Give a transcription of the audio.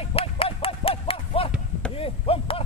Oi, oi, oi, oi, war, war. Ih, bom, war.